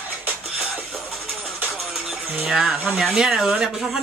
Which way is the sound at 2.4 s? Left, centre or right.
Centre.